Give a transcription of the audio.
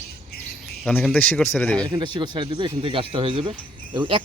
কারণ এখান থেকে শিকড় ছেড়ে দেবে। এখান থেকে শিকড় ছেড়ে দিবে, এখান থেকে গাছটা হয়ে যাবে। এবং এক